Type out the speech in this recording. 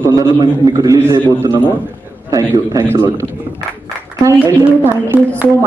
తొందరలో మేము మీకు release అయిపోతున్నాము. Thank you, thanks a lot. Thank you, thank you so much.